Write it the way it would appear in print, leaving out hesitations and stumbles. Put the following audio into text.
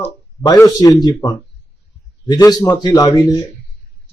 Bio CNG પણ વિદેશમાંથી લાવીને.